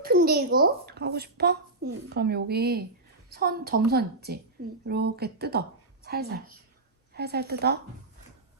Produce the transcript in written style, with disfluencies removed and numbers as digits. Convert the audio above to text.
근데 이거? 하고 싶어? 응. 그럼 여기 선, 점선 있지? 응. 이렇게 뜯어. 살살. 살살 뜯어.